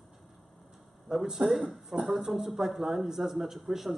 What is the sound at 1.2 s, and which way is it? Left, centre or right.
A man's voice, centre.